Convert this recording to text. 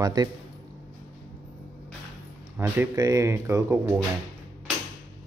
Qua tiếp. Tiếp cái cửa của buồng này.